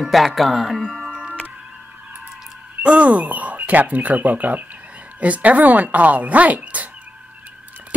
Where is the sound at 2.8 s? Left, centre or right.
Right.